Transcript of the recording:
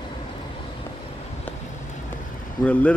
We're a little